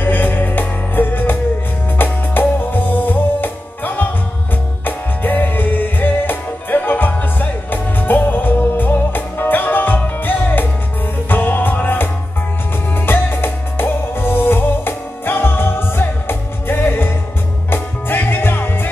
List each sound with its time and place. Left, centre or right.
0.0 s music: left